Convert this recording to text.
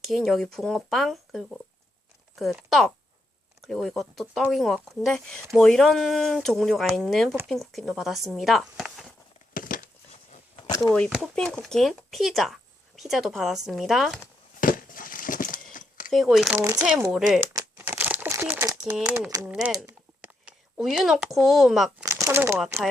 여기 붕어빵, 그리고 그 떡, 그리고 이것도 떡인 것 같은데 뭐 이런 종류가 있는 포핑쿠킨도 받았습니다. 또 이 포핑쿠킨 피자도 받았습니다. 그리고 이 정체 모를 포핑쿠킨인데 우유 넣고 막 하는 것 같아요.